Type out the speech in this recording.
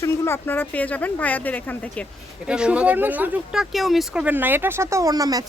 গুলো আপনারা পেয়ে যাবেন ভাইয়াদের এখান থেকে। এই সুবর্ণ সুযোগটা কেউ মিস করবেন না। এটার সাথে ওড়না ম্যাচিং।